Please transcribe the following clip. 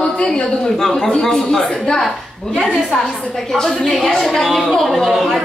Тим, я думаю, будуть діти їсти. Да, будуть діти їсти таке чи ні, я ще так не пробувала.